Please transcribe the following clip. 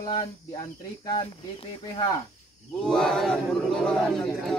Diantrikan di TPH. Buah dan burung diantrikan.